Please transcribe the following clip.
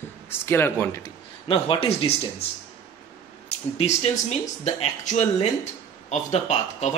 Scalar quantity. Now what is distance? Distance means the actual length of the path covered.